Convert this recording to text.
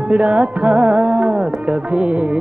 था कभी।